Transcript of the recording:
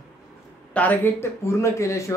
Target पूर्ण केल्याशिवाय.